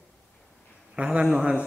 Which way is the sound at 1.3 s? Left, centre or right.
Centre.